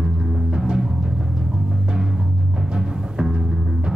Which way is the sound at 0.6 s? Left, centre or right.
Centre.